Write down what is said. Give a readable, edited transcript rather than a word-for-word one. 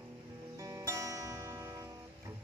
(no speech)